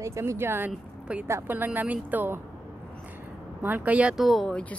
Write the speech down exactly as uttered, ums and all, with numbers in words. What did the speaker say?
Ay kami dyan. Pag-itapon lang namin to. Mahal kaya to. Diyos.